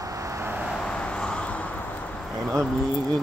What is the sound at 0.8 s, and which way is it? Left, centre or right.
Vehicle, centre.